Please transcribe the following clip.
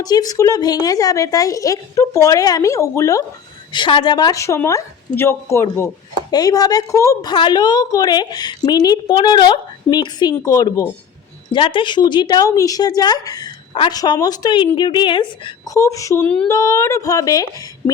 চিপসগুলো ভেঙে যাবে, তাই একটু পরে আমি ওগুলো সাজাবার সময় যোগ করব। এইভাবে খুব ভালো করে মিনিট 15 মিক্সিং করব, যাতে সুজিটাও মিশে যায় আর সমস্ত ইনগ্রিডিয়েন্টস খুব সুন্দরভাবে।